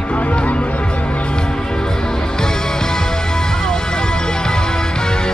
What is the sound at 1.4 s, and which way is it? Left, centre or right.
Music, left.